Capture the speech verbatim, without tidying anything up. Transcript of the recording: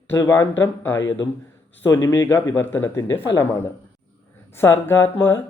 ട്രിവാൻഡ്രം ആയതും സ്വനിമിക വിവർത്തനത്തിന്റെ ഫലമാണ്. സർഗാത്മക.